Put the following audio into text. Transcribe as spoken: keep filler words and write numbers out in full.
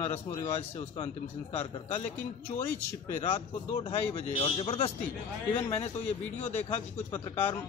रस्म रिवाज से उसका अंतिम संस्कार करता, लेकिन चोरी छिपे रात को दो ढाई बजे और ज़बरदस्ती। इवन मैंने तो ये वीडियो देखा कि कुछ पत्रकार।